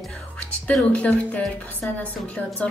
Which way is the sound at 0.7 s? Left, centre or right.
Centre.